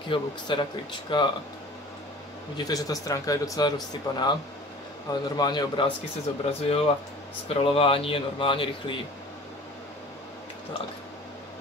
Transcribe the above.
Boxera, klička. Vidíte, že ta stránka je docela rozsypaná, ale normálně obrázky se zobrazují a scrollování je normálně rychlý. Tak.